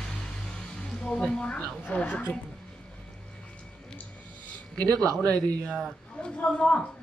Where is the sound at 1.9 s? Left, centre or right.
Left.